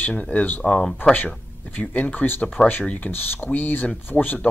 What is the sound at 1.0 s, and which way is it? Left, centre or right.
Speech, left.